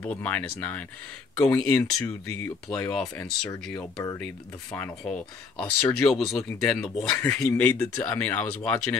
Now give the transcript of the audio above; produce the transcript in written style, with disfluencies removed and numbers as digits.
Both -9 going into the playoff, and Sergio birdied the final hole. Sergio was looking dead in the water. He made the. I mean, I was watching it.